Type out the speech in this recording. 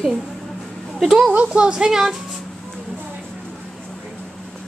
The door will close. Hang on.